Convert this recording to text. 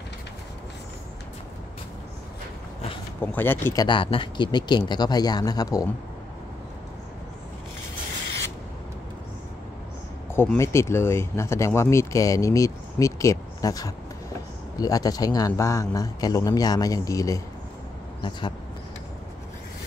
ผมขออนุญาตกรีดกระดาษนะกรีดไม่เก่งแต่ก็พยายามนะครับผม คมไม่ติดเลยนะแสดงว่ามีดแกนี่มีดเก็บนะครับ หรืออาจจะใช้งานบ้างนะแกลงน้ำยามาอย่างดีเลย นะครับ